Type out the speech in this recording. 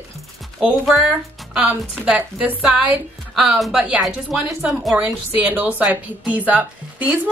Over to this side. But yeah, I just wanted some orange sandals, so I picked these up. These